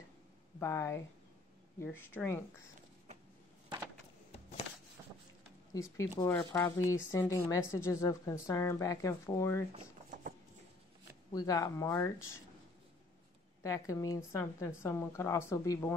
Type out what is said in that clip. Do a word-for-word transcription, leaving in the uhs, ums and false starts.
By your strength. These people are probably sending messages of concern back and forth. We got March. That could mean something. Someone could also be born.